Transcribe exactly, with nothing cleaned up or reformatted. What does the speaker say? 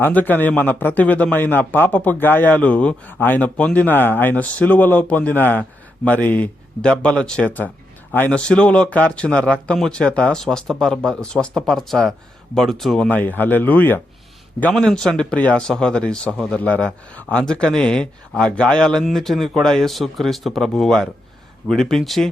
అందుకని మన ప్రతి విధమైన పాపపు గాయాలు ఆయన పొందిన, ఆయన సిలువలో పొందిన మరి దెబ్బల చేత, ఆయన సిలువలో కార్చిన రక్తము చేత స్వస్థపర స్వస్థపరచబడుతూ ఉన్నాయి. హల్లెలూయ. గమనించండి ప్రియ సహోదరి సహోదరులారా, అందుకనే ఆ గాయాలన్నిటినీ కూడా యేసుక్రీస్తు ప్రభువారు విడిపించి.